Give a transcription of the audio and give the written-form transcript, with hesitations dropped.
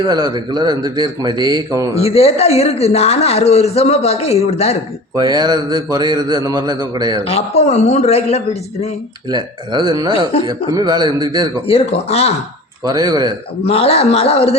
வேலை ரெகுலராக இருந்துகிட்டே இருக்குமா? இதே இதே தான் இருக்குது. நானும் 60 வருஷமாக பார்க்க இப்படி தான் இருக்குது. ஏறது குறையிறது அந்த மாதிரிலாம் எதுவும் கிடையாது. அப்போ 3 ரூபாய்க்கெல்லாம் பிடிச்சிட்டுனே. இல்லை, அதாவது என்ன, எப்பவுமே வேலை இருந்துக்கிட்டே இருக்கும். இருக்கும். ஆ. குறையவே குறையாது. மழை வருது.